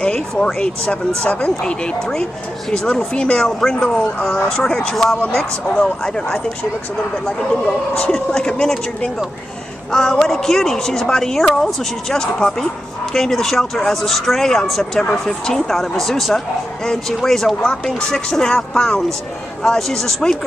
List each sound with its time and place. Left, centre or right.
0.0 s a sound: centre
0.6 s speech: centre
7.6 s speech: left; by 20.3 s centre